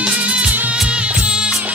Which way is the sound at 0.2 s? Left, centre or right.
Right.